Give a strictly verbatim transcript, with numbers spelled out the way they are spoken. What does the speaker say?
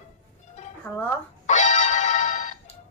Halo?